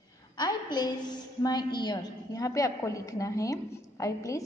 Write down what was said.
I place my ear, यहाँ पे आपको लिखना है I place.